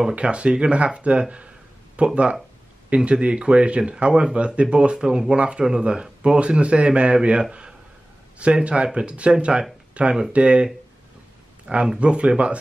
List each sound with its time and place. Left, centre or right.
0.1 s speech: right